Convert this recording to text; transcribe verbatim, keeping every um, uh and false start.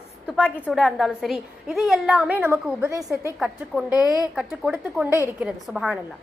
துப்பாக்கி சூடாக இருந்தாலும் சரி, இது எல்லாமே நமக்கு உபதேசத்தை கற்றுக்கொண்டே கற்றுக் கொடுத்து கொண்டே இருக்கிறது. சுபஹானல்லாஹ்.